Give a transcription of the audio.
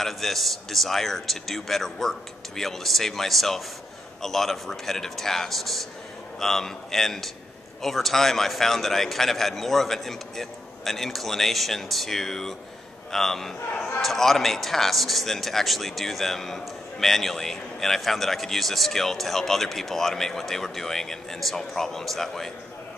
Out of this desire to do better work, to be able to save myself a lot of repetitive tasks. And over time, I found that I kind of had more of an inclination to automate tasks than to actually do them manually. And I found that I could use this skill to help other people automate what they were doing and solve problems that way.